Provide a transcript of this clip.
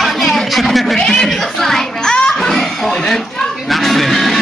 Nasty.